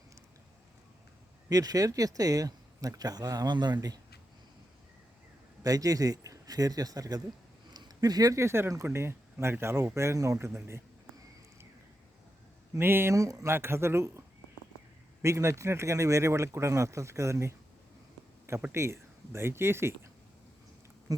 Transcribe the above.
మీరు షేర్ చేస్తే నాకు చాలా ఆనందం అండి. దయచేసి షేర్ చేస్తారు కదా. మీరు షేర్ చేశారనుకోండి, నాకు చాలా ఉపయోగంగా ఉంటుందండి. నేను నా కథలు మీకు నచ్చినట్టుగానే వేరే వాళ్ళకి కూడా నచ్చచ్చు కదండి. కాబట్టి దయచేసి.